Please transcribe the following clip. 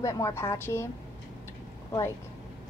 Bit more patchy, like.